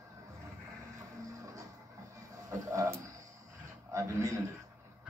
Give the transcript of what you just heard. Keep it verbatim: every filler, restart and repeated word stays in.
But, um, I've been meaning to.